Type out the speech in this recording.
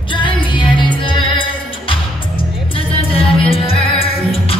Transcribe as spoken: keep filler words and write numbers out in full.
Drive me, I deserve it. No time to have you lurking.